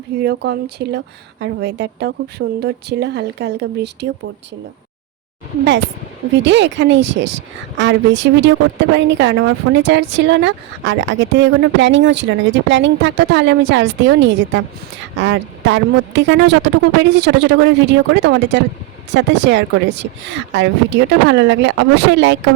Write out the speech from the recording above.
ভিড়ও কম ছিল আর ওয়েদারটাও খুব সুন্দর ছিল, হালকা হালকা বৃষ্টিও পড়ছিল। ব্যাস, ভিডিও এখানেই শেষ। আর বেশি ভিডিও করতে পারিনি, কারণ আমার ফোনে চার্জ ছিল না, আর আগে থেকে কোনো প্ল্যানিংও ছিল না। যদি প্ল্যানিং থাকতো তাহলে আমি চার্জ দিয়েও নিয়ে যেতাম। আর তার মধ্যেখানেও যতটুকু পেরেছি ছোটো ছোটো করে ভিডিও করে তোমাদের সাথে শেয়ার করেছি। আর ভিডিওটা ভালো লাগলে অবশ্যই লাইক।